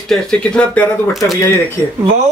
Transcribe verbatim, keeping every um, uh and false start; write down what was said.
इस टाइप से कितना प्यारा दुपट्टा भैया, ये देखिए। वाओ।